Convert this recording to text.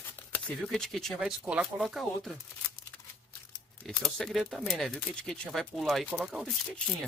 Você viu que a etiquetinha vai descolar, coloca outra. Esse é o segredo também, né? Viu que a etiquetinha vai pular aí, coloca outra etiquetinha.